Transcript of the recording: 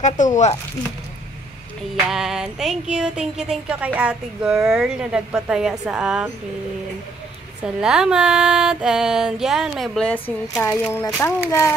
Katuwa. Ayan. Thank you, thank you, thank you kay ate girl na nagpataya sa akin. Salamat! And yan, may blessing tayong natanggap.